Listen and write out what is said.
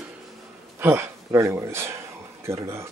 Huh. But anyways, got it out.